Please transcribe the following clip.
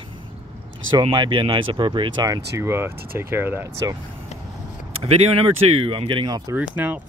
So it might be a nice appropriate time to take care of that. So video number 2, I'm getting off the roof now.